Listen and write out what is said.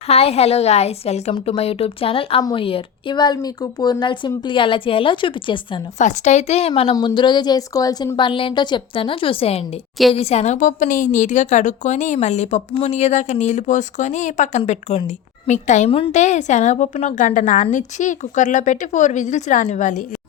Hi hello guys, welcome to my YouTube channel Ammu here. ఇవాళ మీకు పూర్ణాలు సింపుల్గా ఎలా చేయాలో చూపించేస్తాను. ఫస్ట్ అయితే మనం ముందు రోజే చేసుకోవాల్సిన పనులు ఏంటో చెప్తాను, చూసేయండి. కేజీ శనగపప్పుని నీట్గా కడుక్కొని మళ్ళీ పప్పు మునిగేదాకా నీళ్లు పోసుకొని పక్కన పెట్టుకోండి. మీకు టైం ఉంటే శనగపప్పును ఒక గంట నాననిచ్చి కుక్కర్లో పెట్టి 4 విజిల్స్ రానివ్వాలి.